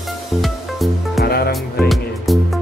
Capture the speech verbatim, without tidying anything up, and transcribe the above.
हरा रंग भरेंगे।